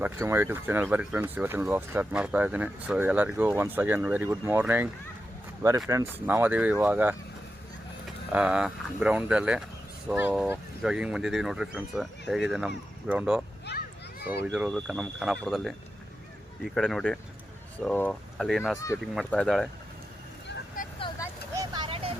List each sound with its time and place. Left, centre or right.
0.0 s speech: centre
5.9 s speech: centre
8.3 s speech: centre
13.7 s a sound: left
14.4 s speech: centre
20.8 s vehicle: left
21.5 s vehicle: centre